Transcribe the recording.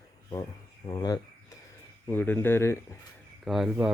അപ്പോൾ നമ്മളെ വീടിന്റെ ഒരു കാൽ ഭാഗം.